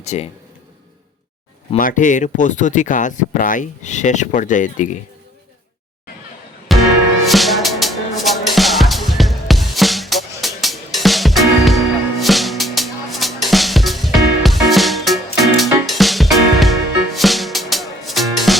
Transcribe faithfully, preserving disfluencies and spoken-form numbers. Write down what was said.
মাঠের প্রস্তুতি কাজ প্রায় শেষ পর্যায়ের দিকে।